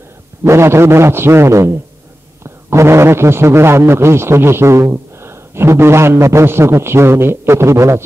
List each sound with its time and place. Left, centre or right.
0.4 s a man's voice: right